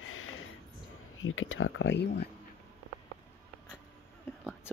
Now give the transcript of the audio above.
You can talk all you want. Lots of